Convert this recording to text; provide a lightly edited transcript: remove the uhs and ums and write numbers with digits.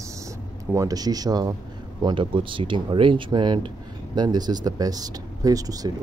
Want a shisha, want a good seating arrangement, then this is the best place to sit.